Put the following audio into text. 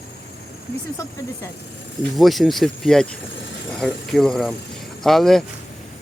850. 85 кілограм. Але